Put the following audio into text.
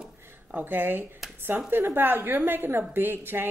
Okay? Something about you're making a big change.